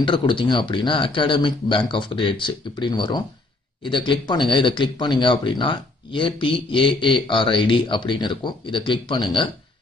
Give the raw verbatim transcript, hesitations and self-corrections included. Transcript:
Enter கொடுத்தீங்க அப்படின்னா academic bank of credits இப்படின்னு வரும். இதை கிளிக் பண்ணுங்கள். இதை கிளிக் பண்ணுங்க அப்படின்னா ஏபிஏஏஆர்ஐடி அப்படின்னு இருக்கும். இதை கிளிக் பண்ணுங்கள்.